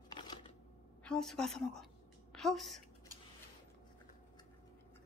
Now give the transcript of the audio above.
하우스 가서 먹어. 하우스.